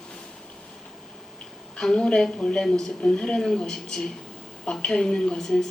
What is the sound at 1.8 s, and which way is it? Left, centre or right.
Speech, centre.